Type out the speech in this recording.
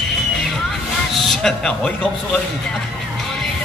진짜 내가 어이가 없어가지고.